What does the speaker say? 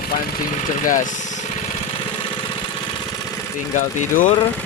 Pancing cerdas. Tinggal tidur.